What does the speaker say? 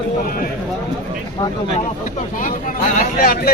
మాకు చాలా సంతోషం.